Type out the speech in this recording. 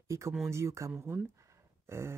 Et comme on dit au Cameroun,